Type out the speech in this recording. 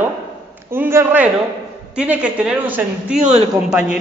Un guerrero tiene que tener un sentido del compañerismo.